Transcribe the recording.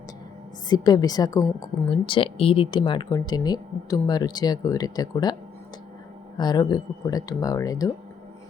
ಸಿಪ್ಪೆ ಬಿಸಾಕೋಕ್ಕೂ ಮುಂಚೆ ಈ ರೀತಿ ಮಾಡ್ಕೊತೀನಿ, ತುಂಬ ರುಚಿಯಾಗೂ ಇರುತ್ತೆ ಕೂಡ, ಆರೋಗ್ಯಕ್ಕೂ ಕೂಡ ತುಂಬ ಒಳ್ಳೆಯದು.